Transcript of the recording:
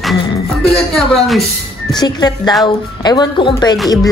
Ang bigat niya, promise. Secret daw. Ewan ko kung pwede i-vlog.